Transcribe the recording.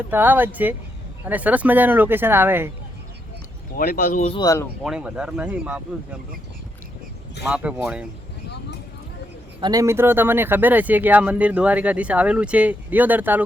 તળાવ જ છે અને સરસ મજાનું લોકેશન આવે છે. પોણી પાછું ઓછું હાલ, પોણી વધારે નહીં, માપનું જ છે એમ તો, માપે પોણી એમ. અને મિત્રો, તમને ખબર જ છે કે આ મંદિર દ્વારિકાધીશ આવેલું છે દિયોદર તાલુકા.